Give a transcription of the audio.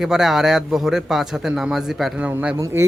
একেবারে 2.5 হাত বহরের 5 হাতের নামাজি প্যাটার্ন ওড়না। এবং এই